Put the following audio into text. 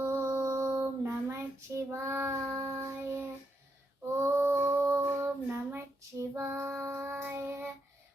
ஓம் நம சிவாய. ஓம் நம சிவாய.